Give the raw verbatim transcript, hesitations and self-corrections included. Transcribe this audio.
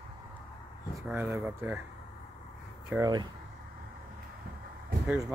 That's where I live up there. Charlie. Here's my